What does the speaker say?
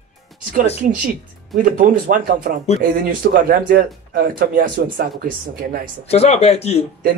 She's got a clean sheet. Where the bonus one come from? And then you still got Ramsdale, Tomiyasu, and Saka. Okay, nice. So it's not a bad team. Then